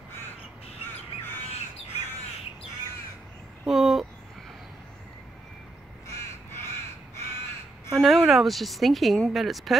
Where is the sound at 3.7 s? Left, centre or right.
Centre.